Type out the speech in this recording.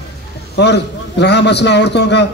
और रहा मसला औरतों का।